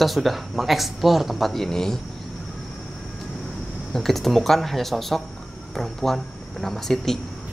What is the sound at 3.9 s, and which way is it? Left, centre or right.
Speech, centre.